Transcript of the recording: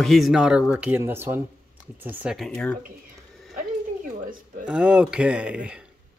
He's not a rookie in this one. It's his second year. Okay. I didn't think he was, but... Okay.